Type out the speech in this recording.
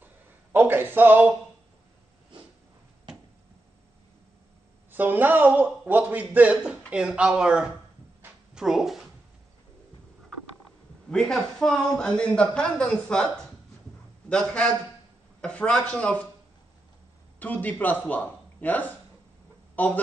Okay, so now what we did in our proof, we have found an independent set that had a fraction of 2d plus 1, yes, of the